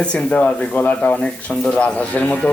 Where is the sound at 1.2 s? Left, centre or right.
Left.